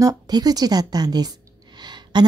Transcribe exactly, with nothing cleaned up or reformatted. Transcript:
の手口だったんです。あな